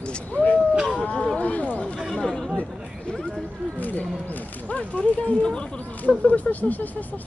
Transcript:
あ、鳥がいる。そこ下下下下下。